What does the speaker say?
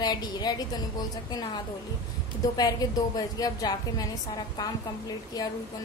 Ready तो नहीं बोल सकते, नहा धो लिए। दोपहर के 2 बज गए, अब जाके मैंने सारा काम कंप्लीट किया, रूही को।